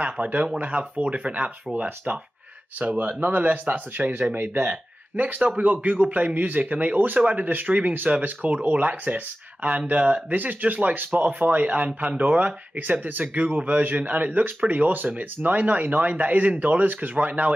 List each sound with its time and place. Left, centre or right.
0.0 s speech: right
4.6 s speech: right
12.2 s speech: right